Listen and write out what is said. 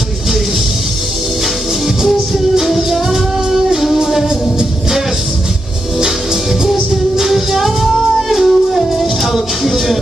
Please, please. Kissing the night away. Yes. Kissing the night away. Alex Schumann.